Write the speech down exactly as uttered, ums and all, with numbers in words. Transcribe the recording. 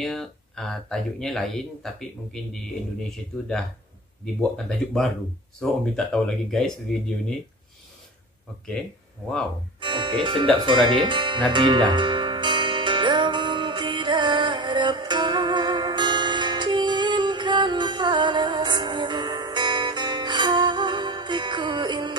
Uh, tajuknya lain, tapi mungkin di Indonesia tu dah dibuatkan tajuk baru. So Ombi tak tahu lagi guys video ni. Okay, wow. Okay, sedap suara dia, Nabila. Namun tidak dapat dinginkan panasnya hatiku ini.